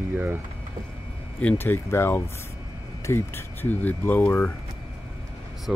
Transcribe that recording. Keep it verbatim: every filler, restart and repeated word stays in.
The uh, intake valve taped to the blower so